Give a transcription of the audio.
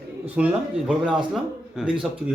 শুনলাম যে ভোরবেলা আসলাম, দেখি সব চুরি।